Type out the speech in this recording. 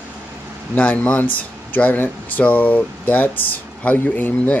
9 months driving it. So that's how you aim this.